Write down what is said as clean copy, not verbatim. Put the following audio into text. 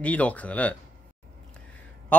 利洛可乐。好。